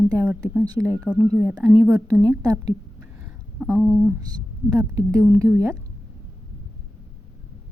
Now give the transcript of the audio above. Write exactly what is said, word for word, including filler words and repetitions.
त्यावरती पण शिलाई करून घेऊयात आणि वरतून एक दापटीप दापटीप देऊन घेऊयात.